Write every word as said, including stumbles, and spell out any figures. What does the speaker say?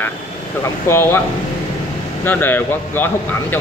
Thực phẩm khô á, nó đều có gói hút ẩm trong.